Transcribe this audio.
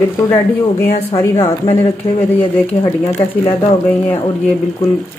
बिल्कुल रेडी हो गए हैं। सारी रात मैंने रखे हुए थे। ये देखें हड्डियाँ कैसी लहदा हो गई हैं और ये बिल्कुल।